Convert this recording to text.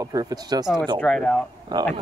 Proof. It's just adult Oh, it's dried proof. out. Oh, no.